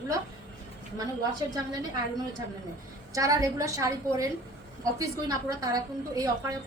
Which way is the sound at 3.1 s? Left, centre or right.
Centre.